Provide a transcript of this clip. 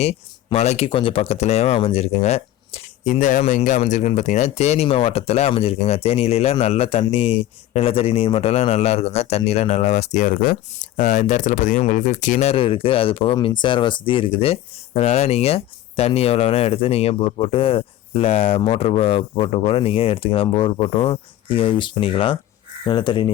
மலைக்கு கொஞ்சம் பக்கத்துலேயும் அமைஞ்சிருக்குங்க. இந்த இடம் எங்கே அமைஞ்சிருக்குன்னு பார்த்தீங்கன்னா தேனி மாவட்டத்தில் அமைஞ்சிருக்குங்க. தேனியிலலாம் நல்ல தண்ணி, நிலத்தடி நீர் மட்டம்லாம் நல்லா இருக்குங்க. தண்ணியெலாம் நல்லா வசதியாக இருக்குது. இந்த இடத்துல பார்த்தீங்கன்னா உங்களுக்கு கிணறு இருக்குது. அது போக மின்சார வசதி இருக்குது. அதனால் நீங்கள் தண்ணி எவ்வளோ வேணால் எடுத்து நீங்கள் போர் போட்டு இல்லை மோட்ரு போட்டு கூட நீங்கள் எடுத்துக்கலாம். போர் போட்டும் நீங்கள் யூஸ் பண்ணிக்கலாம். நிலத்தடி நீர்.